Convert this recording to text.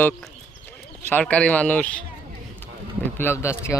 লোক, সরকারি মানুষ। বিপ্লব দাস।